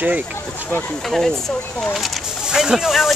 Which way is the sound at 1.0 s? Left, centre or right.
Centre.